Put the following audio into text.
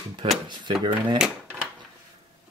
You can put his figure in it.